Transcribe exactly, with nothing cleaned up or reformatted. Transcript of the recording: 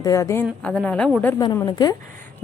அதே அதனால் உடற்பருமனுக்கு.